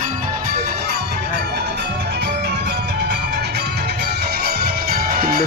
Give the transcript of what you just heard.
किल्ले.